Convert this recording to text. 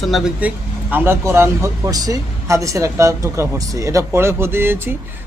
সুন্নাহ ভিত্তিক আমরা কোরআন পড়ছি, হাদিসের একটা টুকরা পড়ছি, এটা পড়ে দিয়েছি।